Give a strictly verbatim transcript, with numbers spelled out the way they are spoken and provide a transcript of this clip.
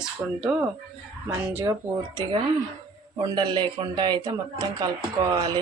చేసుకుంటూ మంచిగా పూర్తిగా ఉండలు లేకుండా అయితే మొత్తం కలుపుకోవాలి.